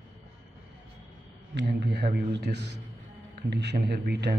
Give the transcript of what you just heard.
And we have used this condition here, B